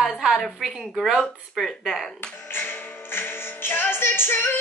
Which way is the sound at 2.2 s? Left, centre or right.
Left.